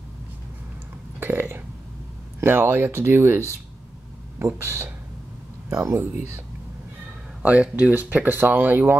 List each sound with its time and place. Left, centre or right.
1.2 s speech: right
5.7 s speech: right
5.9 s speech: right
7.4 s speech: right